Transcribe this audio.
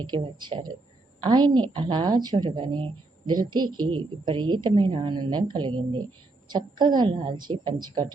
వచ్చారు. ఆయన్ని అలా చూడగానే ధృతికి విపరీతమైన ఆనందం కలిగింది. చక్కగా లాల్చి పంచకట్టు.